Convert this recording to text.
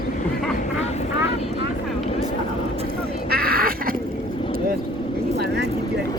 เออ นี่หวานน่ากินเลย